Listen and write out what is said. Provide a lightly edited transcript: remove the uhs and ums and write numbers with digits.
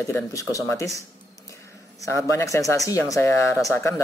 Dan psikosomatis. Sangat banyak sensasi yang saya rasakan.